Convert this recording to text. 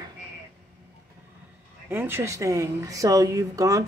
Interesting. So you've gone